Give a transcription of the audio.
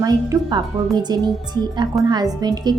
একটু পাঁপড় ভেজে নিচ্ছি। এখন হাজব্যান্ডকে।